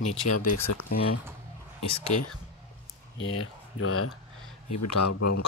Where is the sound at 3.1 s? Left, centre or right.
Left.